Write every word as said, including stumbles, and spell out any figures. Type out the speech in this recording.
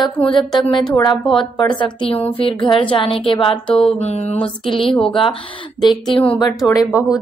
तक हूँ जब तक मैं थोड़ा बहुत पढ़ सकती हूँ, फिर घर जाने के बाद तो मुश्किल ही होगा, देखती हूँ। बट थोड़े बहुत।